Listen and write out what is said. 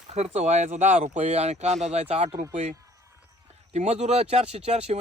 खर्च व्हायचा 10 रुपये आणि कांदा जायचा 8 रुपये. ती मजूर 400 400.